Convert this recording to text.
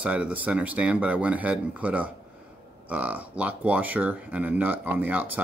Side of the center stand, but I went ahead and put a lock washer and a nut on the outside.